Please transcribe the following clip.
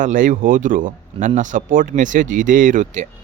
Live ಹೋದರೂ ನನ್ನ support message ಇದೇ ಇರುತ್ತೆ.